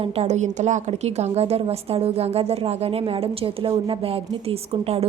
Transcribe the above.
అంటాడు. ఇంతలో అక్కడికి గంగాధర్ వస్తాడు. గంగాధర్ రాగానే మేడం చేతిలో ఉన్న బ్యాగ్ ని తీసుకుంటాడు.